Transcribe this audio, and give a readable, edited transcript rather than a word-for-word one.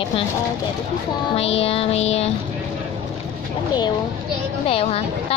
Hả? Ờ, kẹp ở phía sau. Mày Bánh bèo. Bánh bèo hả? Tao.